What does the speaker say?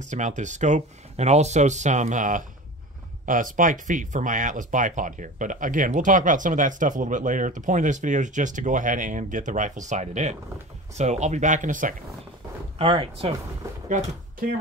To mount this scope, and also some spiked feet for my Atlas bipod here. But again, we'll talk about some of that stuff a little bit later. The point of this video is just to go ahead and get the rifle sighted in. So I'll be back in a second. All right, so got the camera.